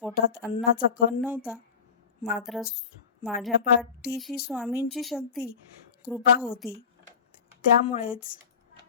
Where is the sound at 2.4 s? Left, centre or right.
Centre.